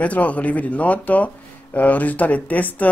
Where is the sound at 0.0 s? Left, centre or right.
Centre.